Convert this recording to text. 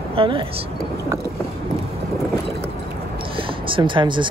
Oh, nice. Sometimes this